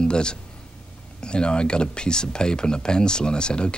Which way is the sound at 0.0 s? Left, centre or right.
Left.